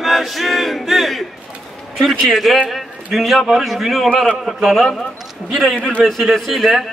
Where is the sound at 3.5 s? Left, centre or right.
Centre.